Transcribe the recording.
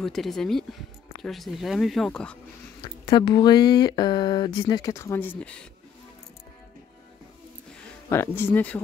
Beauté les amis, tu vois, je les ai jamais vus encore. Tabouret 19,99 €. Voilà, 19,99